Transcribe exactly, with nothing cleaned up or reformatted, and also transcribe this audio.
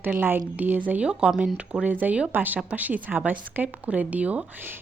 একটা লাইক দিয়ে যাইও, কমেন্ট করে যাইও, পাশাপাশি সাবস্ক্রাইব করে দিও।